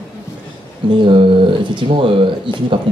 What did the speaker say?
Mais effectivement, il finit par